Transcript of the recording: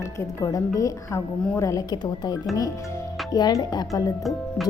4-5 ಗೋಡಂಬಿ ಹಾಗೂ 3 ಏಲಕ್ಕಿ ತೊಗೋತಾ ಇದ್ದೀನಿ. 2 ಆ್ಯಪಲದ್ದು.